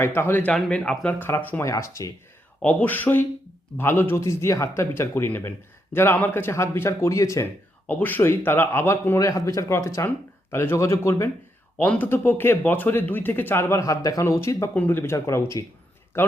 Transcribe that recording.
তাহলে জানবেন আপনার খারাপ সময় আসছে। অবশ্যই ভালো জ্যোতিষ দিয়ে হাতটা বিচার করিয়ে নেবেন। যারা আমার কাছে হাত বিচার করিয়েছেন, অবশ্যই তারা আবার পুনরায় হাত বিচার করাতে চান, তাহলে যোগাযোগ করবেন। অন্তত পক্ষে বছরে 2 থেকে 4 বার হাত দেখানো উচিত বা কুণ্ডলী বিচার করা উচিত। কারণ